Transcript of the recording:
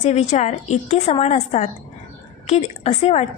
विचार इतके समान असतात की असे वाटते.